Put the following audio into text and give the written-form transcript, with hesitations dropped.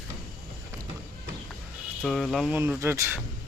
তো লালমোহন রুটের।